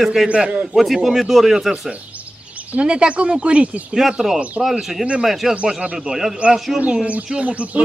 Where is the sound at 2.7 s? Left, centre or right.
Right.